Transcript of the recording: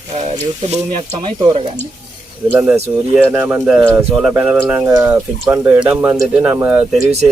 විවෘත භූමියක් තමයි තෝරගන්නේ. இதில் அந்த சூரிய நாம் அந்த சோலார் பேனலை நாங்கள் ஃபிட் பண்ணுற இடம் வந்துட்டு நம்ம தெரிவு.